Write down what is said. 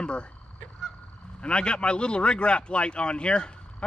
And I got my little RigRap light on here.